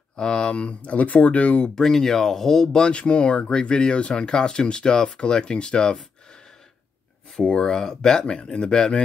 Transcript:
I look forward to bringing you a whole bunch more great videos on costume stuff, collecting stuff for Batman in the Batman.